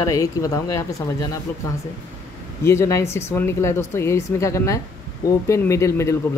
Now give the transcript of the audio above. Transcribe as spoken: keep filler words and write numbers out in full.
एक ही बताऊंगा यहाँ पे, समझ जाना आप लोग कहाँ से। ये जो nine six one निकला है दोस्तों, ये इसमें क्या करना है, open middle middle को।